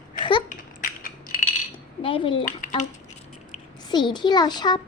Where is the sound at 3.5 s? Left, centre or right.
Centre.